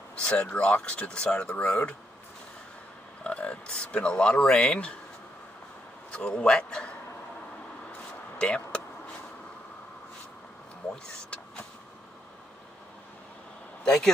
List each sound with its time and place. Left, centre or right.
0.2 s speech: centre
3.3 s speech: centre
6.1 s speech: centre
8.4 s vehicle: centre
13.8 s speech: centre